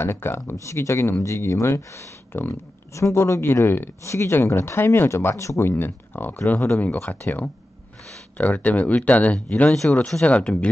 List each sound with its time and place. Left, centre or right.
0.0 s speech: left
5.7 s speech: left
9.7 s speech: centre